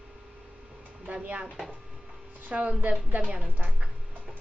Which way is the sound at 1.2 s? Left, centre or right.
Right.